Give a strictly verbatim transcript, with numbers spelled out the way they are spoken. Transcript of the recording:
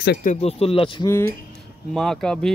सकते हैं दोस्तों लक्ष्मी माँ का भी।